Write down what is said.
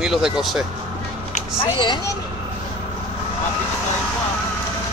Hilos de coser. Sí, ¿eh?